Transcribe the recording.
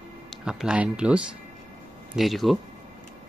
Apply and close. There you go.